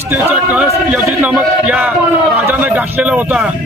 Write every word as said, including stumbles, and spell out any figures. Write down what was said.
त्याचा कळस यजीद नामक या राजानं गाठलेला होता.